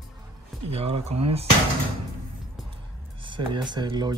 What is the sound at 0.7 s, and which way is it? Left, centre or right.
Speech, centre.